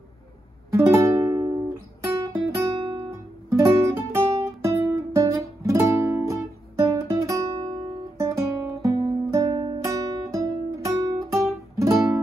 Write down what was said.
(no speech)